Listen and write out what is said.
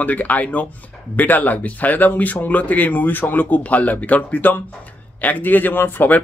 তোমাদেরকে I know better লাগবে। সাজাদা movie সংগুলো থেকে এই মুভি সংগুলো খুব ভালো লাগবে, কারণ প্রীতম একদিকে যেমন ফ্লপের।